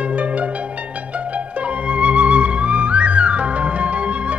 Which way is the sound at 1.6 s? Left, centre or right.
Right.